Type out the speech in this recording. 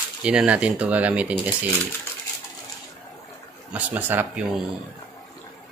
Hindi na natin to gagamitin kasi mas masarap yung